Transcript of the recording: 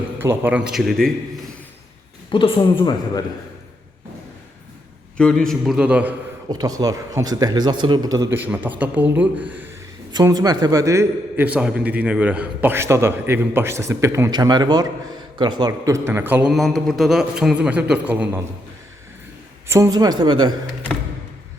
Pul aparan tikilidir. Bu da sonuncu mərtəbədir. Gördüyünüz kimi burada da otaqlar hamısı dəhlizə açılır. Burada da döşəmə taxta poldur. Sonuncu mərtəbədir. Ev sahibinin dediyinə görə başda da evin baş hissəsində beton kəməri var. Qıraqlar 4 dənə kolonlandı. Burada da sonuncu mərtəbə 4 kolonlandı. Sonuncu mərtəbədə.